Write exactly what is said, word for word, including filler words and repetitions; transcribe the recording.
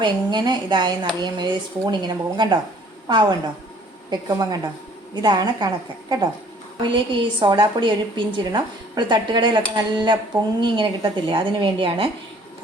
എങ്ങനെ ഇതായെന്ന് അറിയാൻ വേണ്ടി സ്പൂൺ ഇങ്ങനെ പോകും കണ്ടോ, മാവുണ്ടോ വെക്കുമ്പം കണ്ടോ, ഇതാണ് കണക്ക് കേട്ടോ. മാവിലേക്ക് ഈ സോഡാപ്പൊടി ഒരു പിഞ്ചിടണം. നമ്മൾ തട്ടുകടയിലൊക്കെ നല്ല പൊങ്ങി ഇങ്ങനെ കിട്ടത്തില്ലേ, അതിന് വേണ്ടിയാണ്.